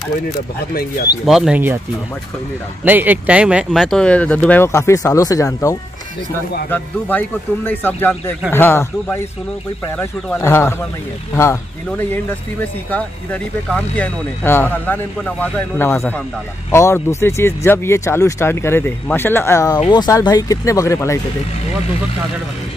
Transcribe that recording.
कोई नहीं, बहुत महंगी आती है। बहुत महंगी आती है। कोई नहीं डालता। नहीं, एक टाइम है, मैं तो दद्दू भाई को काफ़ी सालों से जानता हूँ। दद्दू भाई को तुम नहीं, सब जानते हैं। हाँ। दद्दू भाई सुनो, कोई पैराशूट वाले फार्मर नहीं है। हाँ। इन्होंने ये इंडस्ट्री में सीखा, इधर ही पे काम किया इन्होंने, हाँ। और अल्लाह ने इनको नवाजा, इन्होंने नवाजा। फार्म डाला। और दूसरी चीज़, जब ये चालू स्टार्ट करे थे माशाल्लाह, वो साल भाई कितने बकरे पलाई थे? वो 266 बकरे।